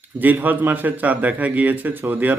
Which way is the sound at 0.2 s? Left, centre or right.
Right.